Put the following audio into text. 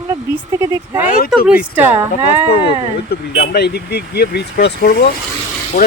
আমরা ব্রিজ থেকে দেখতে, এই তো ব্রিজটা। ক্রস করবো তো, ওই তো ব্রিজ। আমরা এদিক দিয়ে গিয়ে ব্রিজ ক্রস করবো, করে।